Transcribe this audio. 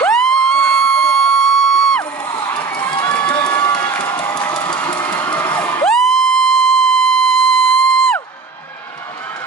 Let's go.